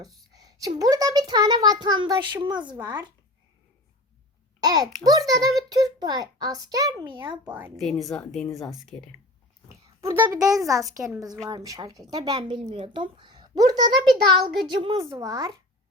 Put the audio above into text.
Şimdi burada bir tane vatandaşımız var. Evet, burada da bir Türk var. Asker mi ya bu anne? Deniz askeri. Burada bir deniz askerimiz varmış arkadaşlar. Ben bilmiyordum. Burada da bir dalgıcımız var.